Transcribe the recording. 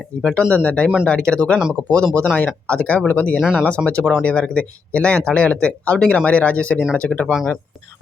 இவள்கிட்ட வந்து அந்த டைமண்ட் அடிக்கிறதுக்குள்ள நமக்கு போதும் போதும் ஆயிரும். அதுக்காக இவளுக்கு வந்து என்னென்னலாம் சமைச்சு போட வேண்டியதாக இருக்குது, எல்லாம் என் தலையெழுத்து அப்படிங்கிற மாதிரி ராஜேஸ்வரி நினச்சிக்கிட்டு இருப்பாங்க.